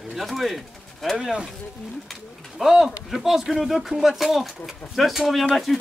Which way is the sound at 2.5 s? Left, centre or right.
Centre.